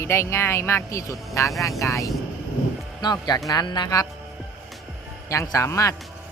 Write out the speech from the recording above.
ได้ง่ายมากที่สุดทางร่างกาย นอกจากนั้นนะครับ ยังสามารถ